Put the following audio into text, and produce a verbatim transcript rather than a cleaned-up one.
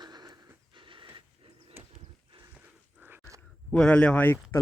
वर आल्या हा एक.